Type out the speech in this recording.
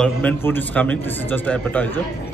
Main food is coming. This is just the appetizer.